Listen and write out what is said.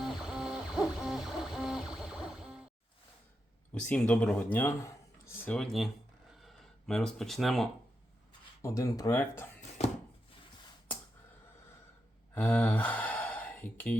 Усім доброго дня! Сьогодні ми розпочнемо один проект, який